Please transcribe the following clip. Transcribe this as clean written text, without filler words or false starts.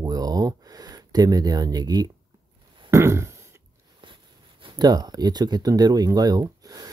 고요. Them에 대한 얘기. 자, 예측했던 대로인가요?